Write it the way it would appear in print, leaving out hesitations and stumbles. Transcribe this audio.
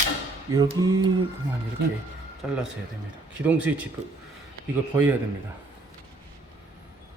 여기 그만 이렇게 잘라서 해야 됩니다. 기동 스위치 이거 보여야 됩니다.